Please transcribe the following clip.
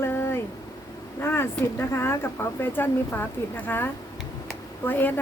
เลย รหัส10นะคะกระเป๋าแฟชั่นมีฝาปิดนะคะ ตัว S.